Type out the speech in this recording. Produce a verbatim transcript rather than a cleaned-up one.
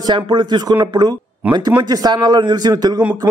శాంపుళ్లు తీసుకున్నప్పుడు మంచి మంచి స్థానాల్లో నిలిచిన తెలుగు ముఖ్యమంత్రి.